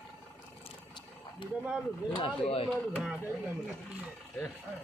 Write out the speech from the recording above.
Ina tu ai.